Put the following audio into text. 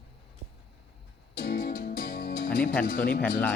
อันนี้แผ่นตัวนี้แผ่นลาย